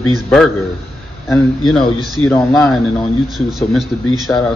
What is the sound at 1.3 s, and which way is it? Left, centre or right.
A man's voice, centre.